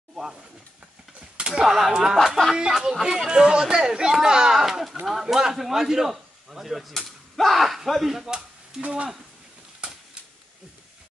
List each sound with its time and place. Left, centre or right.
0.1 s a sound: centre
1.5 s speech: centre
2.5 s speech: centre
8.1 s speech: centre
8.8 s speech: right